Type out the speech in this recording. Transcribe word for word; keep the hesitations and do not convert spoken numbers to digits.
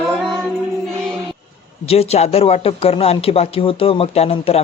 जे चादर वाटप करणं आणखी बाकी होतं. मग त्यानंतर.